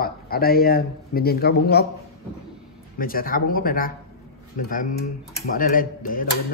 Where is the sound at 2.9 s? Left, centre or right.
Left.